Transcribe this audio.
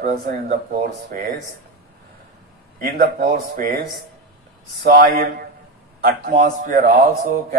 Present in the pore space. In the pore space, soil, atmosphere also.